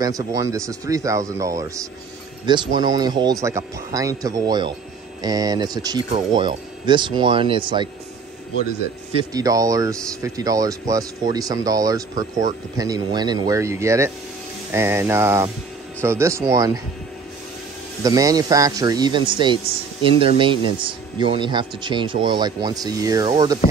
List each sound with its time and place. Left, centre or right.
0.0 s speech: centre
9.3 s speech: centre
18.0 s speech: centre